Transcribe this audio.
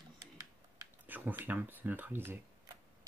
Je confirme, c'est neutralisé.